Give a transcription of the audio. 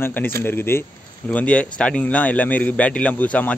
கண்டிஷனில் இருக்குது. உங்களுக்கு வந்து ஸ்டார்டிங்லாம் எல்லாமே இருக்குது. பேட்டரிலாம் புதுசாக மாற்றி.